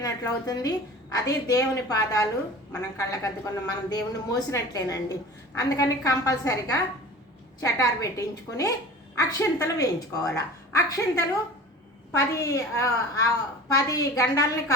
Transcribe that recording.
అవుతుంది. అది దేవుని పాదాలు మనం కళ్ళకద్దుకున్న మనం దేవుణ్ణి మోసినట్లేనండి. అందుకని కంపల్సరిగా చటారు పెట్టించుకుని అక్షింతలు వేయించుకోవాలి. అక్షింతలు 10 గండాలని.